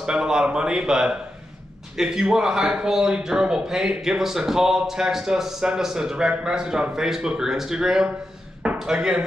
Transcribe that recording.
Spend a lot of money, but if you want a high quality, durable paint, give us a call, text us, send us a direct message on Facebook or Instagram. Again,